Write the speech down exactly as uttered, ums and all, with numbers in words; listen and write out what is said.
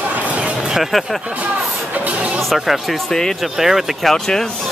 StarCraft two stage up there with the couches.